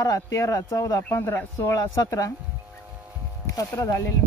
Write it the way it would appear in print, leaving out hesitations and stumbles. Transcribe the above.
12, 13, 14, 15, 16, 17, 17 झालेले.